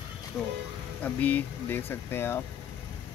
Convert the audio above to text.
तो अभी देख सकते हैं आप।